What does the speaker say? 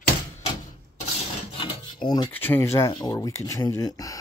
Owner can change that, or we can change it.